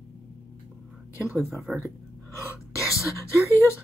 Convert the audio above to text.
Can't believe I've already. There he is.